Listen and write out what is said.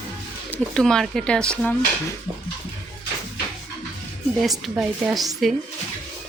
একটু মার্কেটে আসলাম, বেস্ট বাইতে আসছি।